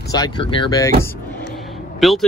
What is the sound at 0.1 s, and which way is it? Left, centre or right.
Speech, centre.